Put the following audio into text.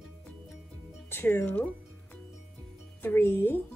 2, 3.